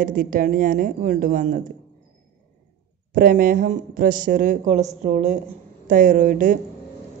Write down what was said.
കരുതിയിട്ടാണ് ഞാൻ വീണ്ടും വന്നത്. പ്രമേഹം, pressure, cholesterol, thyroid.